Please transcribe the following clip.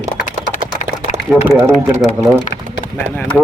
எப்படி அறிவிச்சிருக்காங்களோ.